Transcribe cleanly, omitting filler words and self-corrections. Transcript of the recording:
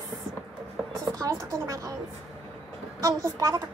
His parents talking to my parents. And his brother talking.